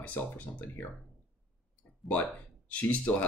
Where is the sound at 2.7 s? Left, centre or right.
Left.